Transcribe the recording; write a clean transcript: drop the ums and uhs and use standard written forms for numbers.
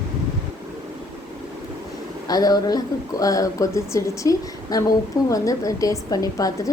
அது ஓரளவுக்கு கொதிச்சிடுச்சு. நம்ம உப்பு வந்து டேஸ்ட் பண்ணி பார்த்துட்டு.